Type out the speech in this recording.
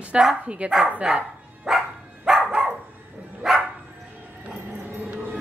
Stuff, he gets upset.